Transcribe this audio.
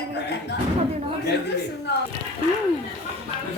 হাত দিও না, হাত দিও না।